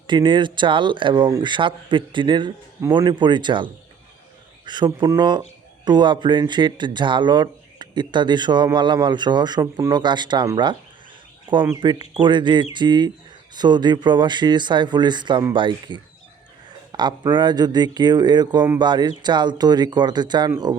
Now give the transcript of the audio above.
টিনের চাল এবং 7 ফিট টিনের মণিপুরি চাল, সম্পূর্ণ টুয়া প্লেন শিট, ঝালট ইত্যাদি সহ মালামাল সহ সম্পূর্ণ কাজটা আমরা কমপ্লিট করে দিয়েছি সৌদি প্রবাসী সাইফুল ইসলাম বাইকে। আপনারা যদি কেউ এরকম বাড়ির চাল তৈরি করতে চান।